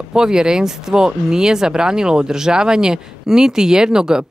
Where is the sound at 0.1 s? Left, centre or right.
Right.